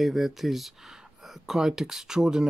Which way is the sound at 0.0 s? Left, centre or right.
Centre.